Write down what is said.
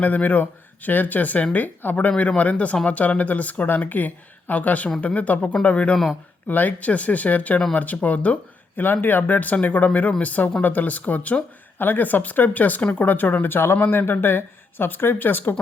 అనేది మీరు షేర్ చేసేయండి. అప్పుడే మీరు మరింత సమాచారాన్ని తెలుసుకోవడానికి అవకాశం ఉంటుంది. తప్పకుండా వీడియోను లైక్ చేసి షేర్ చేయడం మర్చిపోవద్దు. ఇలాంటి అప్డేట్స్ అన్నీ కూడా మీరు మిస్ అవ్వకుండా తెలుసుకోవచ్చు. అలాగే సబ్స్క్రైబ్ చేసుకుని కూడా చూడండి. చాలామంది ఏంటంటే సబ్స్క్రైబ్ చేసుకోకుండా.